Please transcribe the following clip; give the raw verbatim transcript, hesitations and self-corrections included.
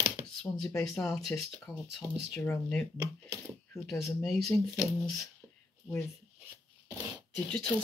Swansea-based artist called Thomas Jerome Newton, who does amazing things with digital.